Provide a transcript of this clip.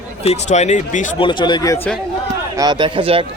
Fixed হয়নি, 20 বলে চলে গিয়েছে। দেখা যাক।